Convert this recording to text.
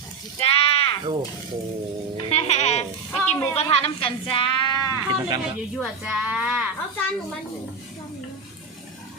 จ้า โอ้โห ไปกินหมูกระทะน้ำกันจ้า กินน้ำกันครับ ยั่วๆจ้า เอาจานหนูมาดิจานหนู